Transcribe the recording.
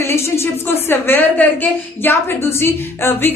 Relationships को severe करके या फिर दूसरी।